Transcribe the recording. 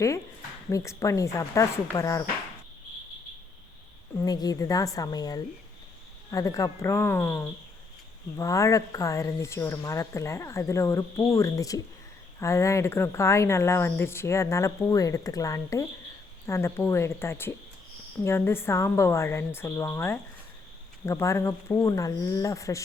Mix பண்ணி சாப்பிட்டா சூப்பராக இருக்கும். இன்றைக்கி இதுதான் சமையல். அதுக்கப்புறம் வாழைக்காய் இருந்துச்சு ஒரு மரத்தில், அதில் ஒரு பூ இருந்துச்சு, அதுதான் எடுக்கிறோம். காய் நல்லா வந்துருச்சு, அதனால் பூ எடுத்துக்கலான்ட்டு அந்த பூவை எடுத்தாச்சு. இங்கே வந்து சாம்ப வாழைன்னு சொல்லுவாங்க. இங்கே பாருங்கள், பூ நல்லா ஃப்ரெஷ்.